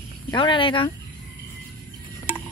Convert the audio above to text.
Gấu ra đây con.